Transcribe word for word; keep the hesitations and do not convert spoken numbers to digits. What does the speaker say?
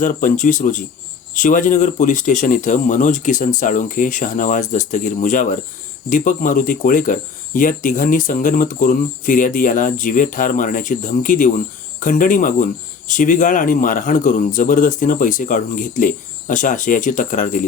हजार पंचवीस रोजी शिवाजीनगर पोलीस स्टेशन इथं मनोज किसन साळुंखे, शहानवाज दस्तगीर मुजावर, दीपक मारुती कोळेकर या तिघांनी संगनमत करून फिर्यादी याला जीवे ठार मारण्याची धमकी देऊन खंडणी मागून शिवीगाळ आणि मारहाण करून जबरदस्तीनं पैसे काढून घेतले अशा आशयाची तक्रार दिली.